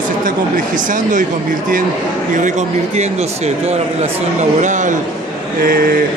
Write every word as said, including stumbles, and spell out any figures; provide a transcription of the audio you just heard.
Se está complejizando y convirtiendo y reconvirtiéndose toda la relación laboral, eh,